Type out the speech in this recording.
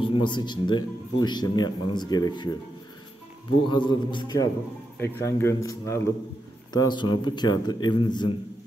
Bozulması için de bu işlemi yapmanız gerekiyor. Bu hazırladığımız kağıdın ekran görüntüsünü alıp daha sonra bu kağıdı evinizin